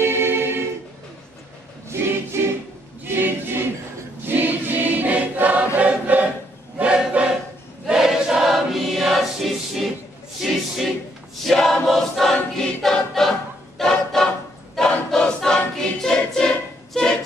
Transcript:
Gigi, Gigi, Giginetta, ve, ve, ve, ve, vecia mia, sì, sì, sì, sì, siamo stanchi, ta, ta, ta, ta, tanto stanchi, ce, ce, ce,